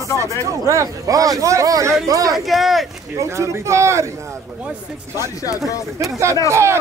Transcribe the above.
Body, body, body. Go to the body. Body shot, bro. Hit that body.